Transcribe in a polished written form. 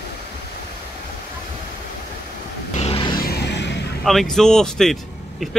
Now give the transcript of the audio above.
I'm exhausted. It's been